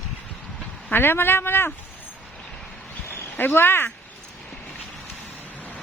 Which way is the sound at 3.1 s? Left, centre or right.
Left.